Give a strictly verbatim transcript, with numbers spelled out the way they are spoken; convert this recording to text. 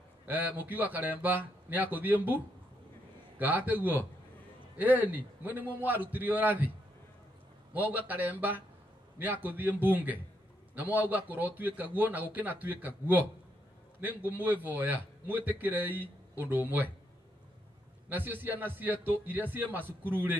Eh, mukiuga Karemba ni akuthie mbu gaatiguo ĩni mwe nĩmwe mwarutire ũrathi mwauga Karemba ni akuthie mbunge na mwauga kũrotuĩka guo na gũkĩnatuĩka guo. Nĩ ngũmwĩvoya mwĩtĩkĩrei ũndũ ũmwe nacio ciana cietu iria ciĩ macukuru rĩ.